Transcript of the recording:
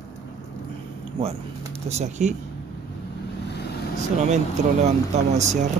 Bueno, entonces aquí solamente lo levantamos hacia arriba.